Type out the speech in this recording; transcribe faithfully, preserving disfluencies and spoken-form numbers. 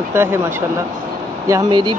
लगता है माशाल्लाह। यहाँ मेरी।